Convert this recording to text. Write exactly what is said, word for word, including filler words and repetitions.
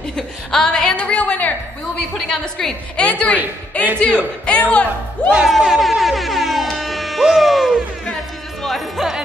Um, and the real winner, we will be putting on the screen in three, in two, and one. Woo! Woo! Congrats, you just won.